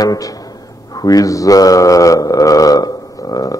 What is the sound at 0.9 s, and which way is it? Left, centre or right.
Mantra, left.